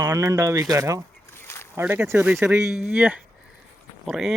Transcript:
കാണുന്നുണ്ടാവും. അവിടെയൊക്കെ ചെറിയ ചെറിയ കുറേ.